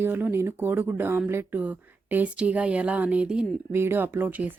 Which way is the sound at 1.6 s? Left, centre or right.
Right.